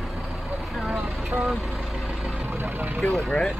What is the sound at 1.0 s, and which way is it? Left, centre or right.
Speech, right.